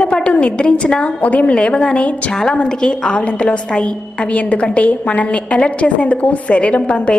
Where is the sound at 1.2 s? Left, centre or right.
Left.